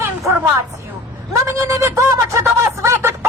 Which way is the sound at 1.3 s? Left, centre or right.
Right.